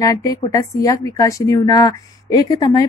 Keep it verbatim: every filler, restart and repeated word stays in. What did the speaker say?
නාට්‍යයේ කොටස් සීයක් විකාශනය වුණා. ඒක තමයි.